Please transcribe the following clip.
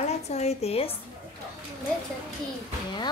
Letter is this? Letter P. Yeah.